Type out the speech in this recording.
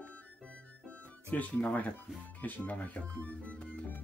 KC700、KC700。